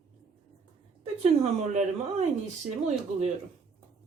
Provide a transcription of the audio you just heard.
Bütün hamurlarımı aynı işlemi uyguluyorum.